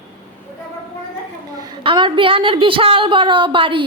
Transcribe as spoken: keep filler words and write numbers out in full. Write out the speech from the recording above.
আমার বিয়ানের বিশাল বড় বাড়ি।